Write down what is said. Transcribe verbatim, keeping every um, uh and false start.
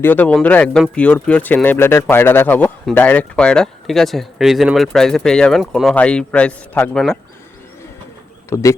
ভিডিওতে বন্ধুরা একদম পিওর পিওর চেন্নাই ব্লাডের পায়রা দেখাবো, ডাইরেক্ট পায়রা, ঠিক আছে? রিজনেবল প্রাইসে পেয়ে যাবেন, কোনো হাই প্রাইস থাকবে না। তো দেখ।